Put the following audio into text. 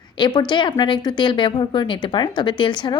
এ পর্যায়ে আপনারা একটু তেল ব্যবহার করে নিতে পারেন, তবে তেল ছাড়াও।